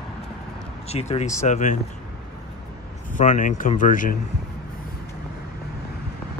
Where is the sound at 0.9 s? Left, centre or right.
Centre.